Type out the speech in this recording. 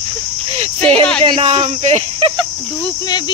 Cell के नाम पे। धूप में भी।